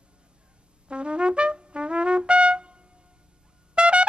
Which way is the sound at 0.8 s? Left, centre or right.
Right.